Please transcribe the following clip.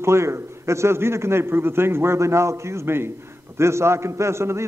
Clear. It says, neither can they prove the things whereof they now accuse me. But this I confess unto thee,